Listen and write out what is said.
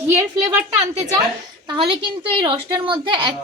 ঘিয়ের ফ্লেভারটা আনতে চাও তাহলে কিন্তু এই রসটার মধ্যে 1